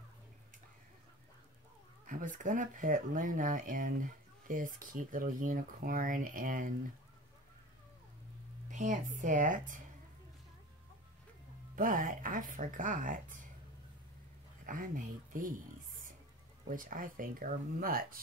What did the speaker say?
I was gonna put Luna in this cute little unicorn and pants set, but I forgot that I made these, which I think are much